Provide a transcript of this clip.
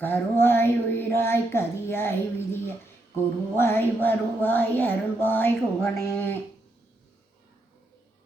கருவாய் உயிராய் கதியாய் விதியாய் குருவாய் வருவாய் அருள்வாய் குகனே.